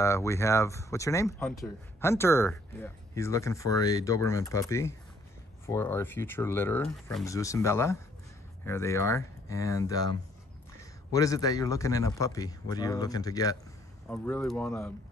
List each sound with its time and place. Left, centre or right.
0.0 s speech: centre